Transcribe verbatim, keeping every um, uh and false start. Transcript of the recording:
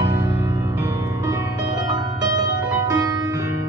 (no speech)